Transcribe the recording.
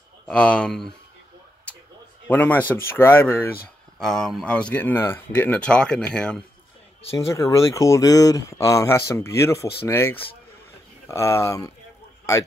One of my subscribers, I was getting to talking to him. Seems like a really cool dude. Has some beautiful snakes. I